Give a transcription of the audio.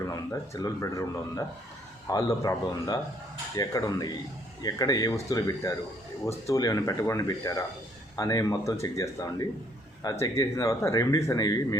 ఉందా, చిల్డ్రన్ బెడ్రూమ్లో ఉందా, హాల్లో ప్రాబ్లం ఉందా, ఎక్కడ ఉంది, ఎక్కడ ఏ వస్తువులు పెట్టారు, వస్తువులు ఏమైనా పెట్టకుండా పెట్టారా అనేవి మొత్తం చెక్ చేస్తామండి. ఆ చెక్ చేసిన తర్వాత రెమెడీస్ అనేవి మేము.